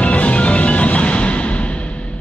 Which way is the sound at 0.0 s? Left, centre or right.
Left.